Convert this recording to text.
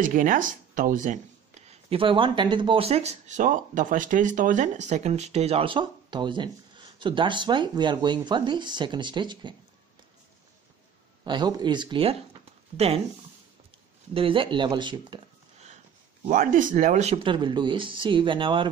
Gain as 1000. If I want 10 to the power 6, so the first stage is 1000, second stage also 1000. So that's why we are going for the second stage gain. I hope it is clear. Then there is a level shifter. What this level shifter will do is, see, whenever